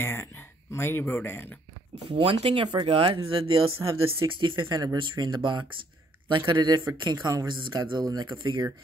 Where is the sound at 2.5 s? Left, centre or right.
Right.